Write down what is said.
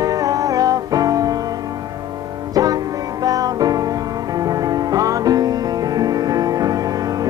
Of a tightly bound room on me.